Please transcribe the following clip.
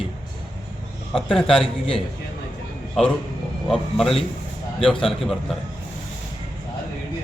10ನೇ ತಾರೀಕಿಗೆ ಅವರು ಮರಳಿ ದೇವಸ್ಥಾನಕ್ಕೆ ಬರ್ತಾರೆ.